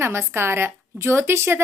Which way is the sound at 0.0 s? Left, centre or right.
Right.